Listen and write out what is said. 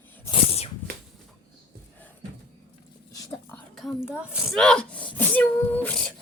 İşte arkamda.